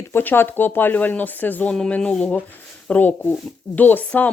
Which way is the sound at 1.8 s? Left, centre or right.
Centre.